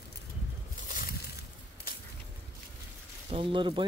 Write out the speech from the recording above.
Dalları bayağı.